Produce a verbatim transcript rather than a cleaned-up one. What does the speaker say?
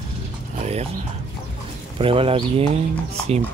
A ver, pruébala bien, sin